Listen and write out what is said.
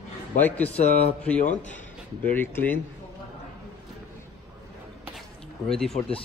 Bike is pre-owned, very clean, ready for the